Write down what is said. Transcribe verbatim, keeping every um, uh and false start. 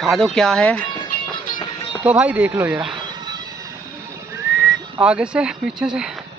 दिखा दो क्या है। तो भाई देख लो ज़रा, आगे से पीछे से।